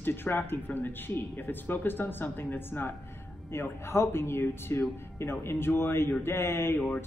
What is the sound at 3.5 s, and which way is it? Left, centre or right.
Speech, left.